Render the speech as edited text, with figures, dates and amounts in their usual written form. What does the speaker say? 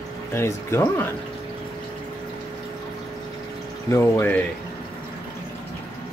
And he's gone. No way.